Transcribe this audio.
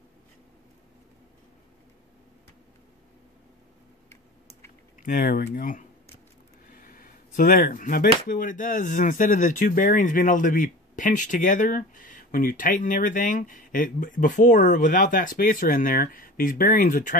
There we go. So there. Now basically what it does is instead of the two bearings being able to be pinched together when you tighten everything, before, without that spacer in there, these bearings would try